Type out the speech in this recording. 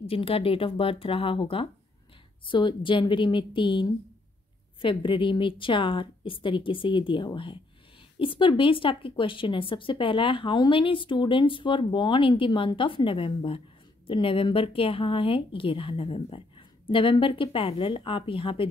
जिनका date of birth रहा होगा। सो जनवरी में 3, फरवरी में 4, इस तरीके से ये दिया हुआ है। इस पर बेस्ड आपके क्वेश्चन है। सबसे पहला है how many students were born in the month of November. तो नवंबर के यहाँ है, ये रहा नवंबर। नवंबर के पैरेलल आप यहाँ पे।